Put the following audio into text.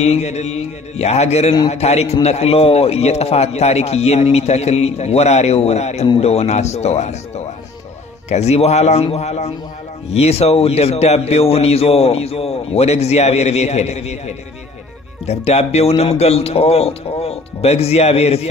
የሀገርን ታሪክ ነቅሎ የጥፋት ታሪክ የሚተክል ወራሪው እንደሆነ አስተዋለ። ከዚህ በኋላ ይህ ሰው ደብዳቤውን ይዞ ወደ እግዚአብሔር ቤት ሄደ። ደብዳቤውንም ገልጦ በእግዚአብሔር